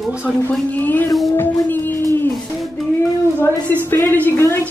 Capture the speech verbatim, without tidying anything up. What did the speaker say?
Nossa, olha o banheiro, Uni! Meu Deus, olha esse espelho gigante.